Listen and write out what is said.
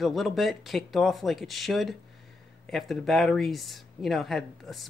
A little bit, kicked off like it should after the batteries, you know, had a